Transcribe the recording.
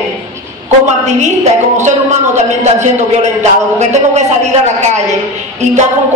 Como activista y como ser humano también están siendo violentados, porque tengo que salir a la calle y estar con